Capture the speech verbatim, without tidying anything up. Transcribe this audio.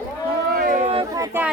พระอาจารย์.